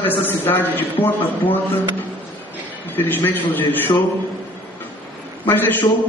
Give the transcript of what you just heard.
Essa cidade de ponta a ponta, infelizmente não deixou, mas deixou.